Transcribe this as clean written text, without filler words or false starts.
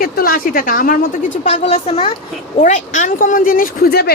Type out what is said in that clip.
তুলা 80 টাকা। আমার মতো কিছু পাগল আছে না, ওরাই আনকমন জিনিস খুঁজে বের।